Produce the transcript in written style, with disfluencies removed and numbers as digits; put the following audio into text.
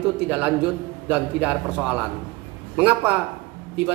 Itu tidak lanjut dan tidak ada persoalan. Mengapa?